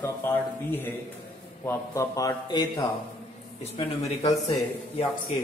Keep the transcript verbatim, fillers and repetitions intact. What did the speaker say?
का part B है, वो आपका पार्ट ए था। इसमें न्यूमेरिकल्स है, ये आपके।